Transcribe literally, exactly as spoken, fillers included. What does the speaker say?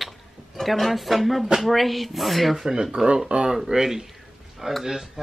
Got my summer braids. My hair finna grow already. I just.